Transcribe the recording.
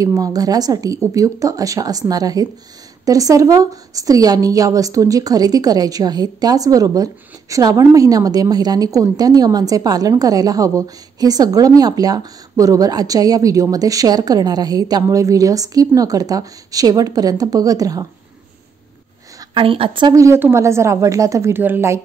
किंवा घरासाठी उपयुक्त अशा असणार आहेत. तर सर्व स्त्रियांनी या वस्तूंची खरेदी करायची आहे. त्याचबरोबर श्रावण महिन्यामध्ये महिलांनी कोणत्या नियमांचे पालन करायला हवं हे सगळं मी आपल्या बरोबर आजच्या या व्हिडिओमध्ये शेअर करणार आहे. त्यामुळे व्हिडिओ स्किप न करता शेवटपर्यंत बघत राहा. आणि आजचा व्हिडिओ तुम्हाला जर आवडला तर व्हिडिओला लाईक